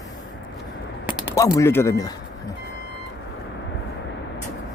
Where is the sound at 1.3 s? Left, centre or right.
Centre.